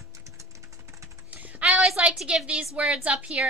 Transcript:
I always like to give these words up here.